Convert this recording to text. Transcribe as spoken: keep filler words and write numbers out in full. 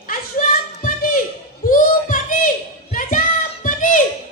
Ashwapati, Bhupathi, Prajapati.